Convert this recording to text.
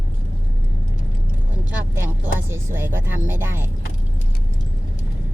คนชอบแต่งตัวสวยๆก็ทำไม่ได้